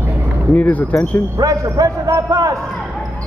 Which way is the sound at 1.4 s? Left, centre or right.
Right.